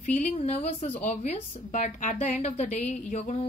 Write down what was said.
Feeling nervous is obvious, but at the end of the day, you're going